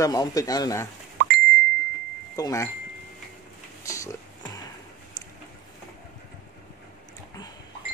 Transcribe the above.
មកអ៊ំតិចឲ្យណាទុកណា។